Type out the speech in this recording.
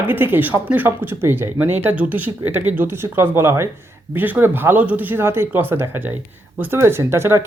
আগে থেকেই স্বপ্নে সব কিছু পেয়ে যায়। মানে এটা জ্যোতিষী, এটাকে জ্যোতিষী ক্রস বলা হয়। বিশেষ করে ভালো জ্যোতিষীর হাতে এই ক্রসটা দেখা যায়, বুঝতে পেরেছেন? তাছাড়া।